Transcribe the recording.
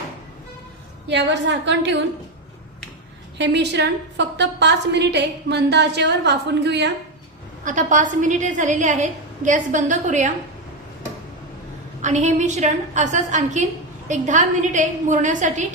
यावर झाकण ठेवून हे मिश्रण फक्त 5 मिनिटे मंद आचेवर वाफून घेऊया. आता 5 मिनिटे झालेली आहेत, गॅस बंद करूया आणि हे मिश्रण असंच आणखीन एक 10 मिनिटे मुरण्यासाठी.